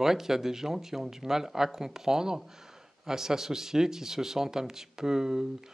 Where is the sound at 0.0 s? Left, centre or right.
Centre.